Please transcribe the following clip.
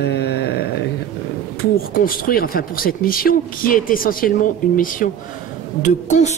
Pour construire, enfin pour cette mission, qui est essentiellement une mission de construction.